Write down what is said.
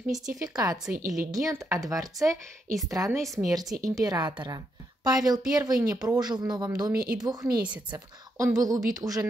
Мистификаций и легенд о дворце и странной смерти императора. Павел I не прожил в новом доме и 2 месяцев. Он был убит уже.